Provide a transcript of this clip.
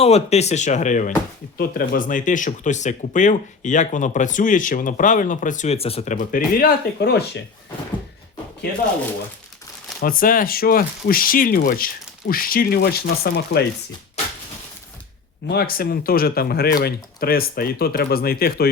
Ну, от 1000 гривень. І то треба знайти, щоб хтось це купив, і як воно працює, чи воно правильно працює, це все треба перевіряти. Коротше, кидалово. Оце що? Ущільнювач. Ущільнювач на самоклейці. Максимум теж там гривень 300. І то треба знайти, хто.